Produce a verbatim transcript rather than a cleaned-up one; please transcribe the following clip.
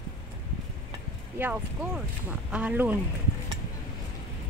Yeah, of course. Maalon.